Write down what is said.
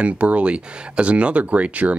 and burly as another great German.